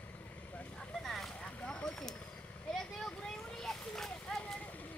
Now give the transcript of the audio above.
এটা ঘুরে ঘুরে যাচ্ছি।